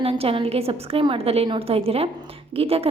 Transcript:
ನನ್ನ ಚಾನಲ್ಗೆ ಸಬ್ಸ್ಕ್ರೈಬ್ ಮಾಡ್ದಲೇ ನೋಡ್ತಾ ಇದ್ದೀರಾ, ಗೀತಾ.